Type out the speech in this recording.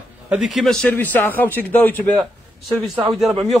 هذه كيما ال service تاع خاوتي يقدروا يتباع، ال service تاعو يدير 400.